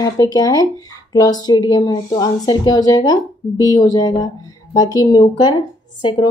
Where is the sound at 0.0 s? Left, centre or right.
Centre.